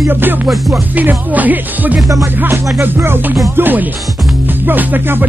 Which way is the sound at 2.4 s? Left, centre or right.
Right.